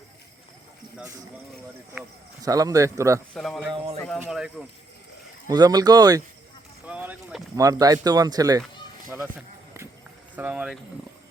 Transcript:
সালাম দে তোরা। আসসালামু আলাইকুম। মুজাম্মেল কই? আমার দায়িত্ববান ছেলে। ভালো আছেন? আসসালামু আলাইকুম।